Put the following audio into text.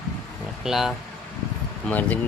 એટલા અમારે.